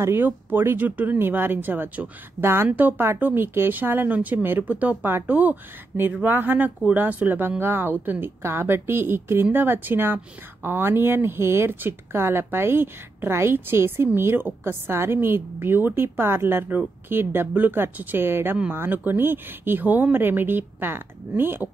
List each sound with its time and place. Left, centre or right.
0.0 s speech: right